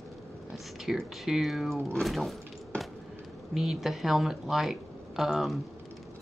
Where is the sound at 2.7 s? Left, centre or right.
Left.